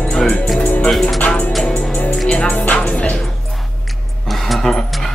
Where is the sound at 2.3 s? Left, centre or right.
Left.